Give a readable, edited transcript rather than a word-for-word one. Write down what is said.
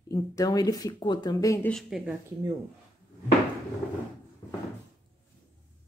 Então, ele ficou também, deixa eu pegar aqui meu...